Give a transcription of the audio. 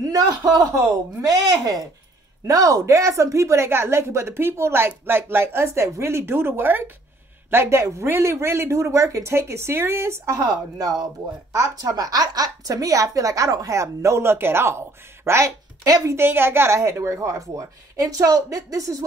No, man. No, there are some people that got lucky, but the people like us that really do the work, like that really, really do the work and take it serious. Oh, no, boy. I'm talking about, to me, I feel like I don't have no luck at all, right? Everything I got, I had to work hard for. And so this is what